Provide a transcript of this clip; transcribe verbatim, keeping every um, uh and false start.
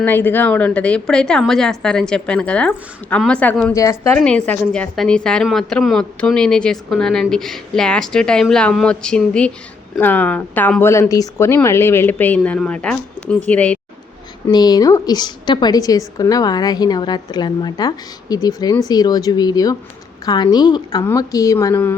ఇదిగా కూడా ఉంటుంది. ఎప్పుడైతే అమ్మ చేస్తారని చెప్పాను కదా, అమ్మ సగం చేస్తారు, నేను సగం చేస్తాను. ఈసారి మాత్రం మొత్తం నేనే చేసుకున్నానండి. లాస్ట్ టైంలో అమ్మ వచ్చింది, తాంబూలం తీసుకొని మళ్ళీ వెళ్ళిపోయింది అనమాట. ఇంక ఇదైతే నేను ఇష్టపడి చేసుకున్న వారాహి నవరాత్రులు అనమాట. ఇది ఫ్రెండ్స్ ఈరోజు వీడియో. కానీ అమ్మకి మనం.